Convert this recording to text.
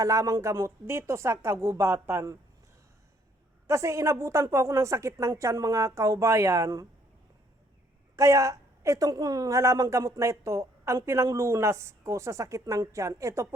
Halamang gamot dito sa kagubatan. Kasi inabutan po ako ng sakit ng tiyan, mga kaubayan. Kaya itong halamang gamot na ito ang pinanglunas ko sa sakit ng tiyan. Ito po.